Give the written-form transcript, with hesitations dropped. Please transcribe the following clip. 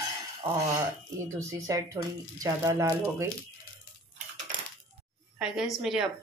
और ये दूसरी साइड थोड़ी ज़्यादा लाल हो गई। हाय गाइस, मेरे।